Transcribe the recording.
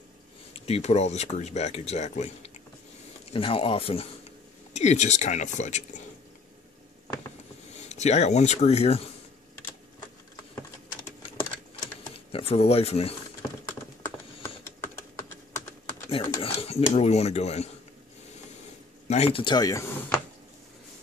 do you put all the screws back exactly? And how often do you just kind of fudge it? See, I got one screw here that for the life of me, there we go, didn't really want to go in. And I hate to tell you,